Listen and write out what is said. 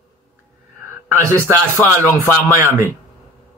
And she start fall down from Miami.